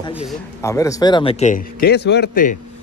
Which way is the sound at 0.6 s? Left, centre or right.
Centre.